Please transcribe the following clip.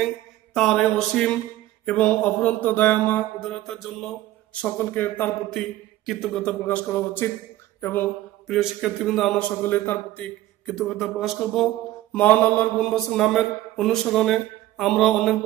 তার এই অসীম এবং অফুরন্ত দয়াময় উদারতার জন্য সকলকে তার প্রতি কৃতজ্ঞতা প্রকাশ করা উচিত এবং প্রিয় শিক্ষার্থীবৃন্দ, আমরা সকলে তার প্রতি কৃতজ্ঞতা প্রকাশ করব। মহান আল্লাহর গুণবাচক নামের অনুসরণে আমরা অন্যের।